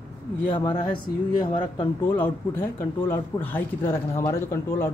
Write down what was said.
ये हमारा है CU, ये हमारा कंट्रोल आउटपुट है। Control output high कितना रखना है, हमारा जो कंट्रोल।